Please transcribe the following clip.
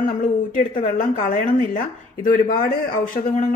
നമ്മൾ ഊറ്റിയെടുത്ത വെള്ളം കളയണമെന്നില്ല. ഇത് ഒരുപാട് ഔഷധ ഗുണങ്ങൾ.